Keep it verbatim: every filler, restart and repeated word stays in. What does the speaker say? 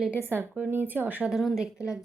প্লেটে সার্ভ করে নিয়েছি, অসাধারণ দেখতে লাগছে।